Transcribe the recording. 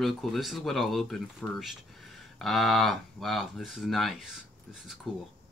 Really cool. This is what I'll open first. Ah, wow, this is nice. This is cool.